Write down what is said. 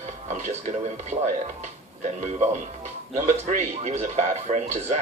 I'm just going to imply it, then move on. Number 3, he was a bad friend to Zack.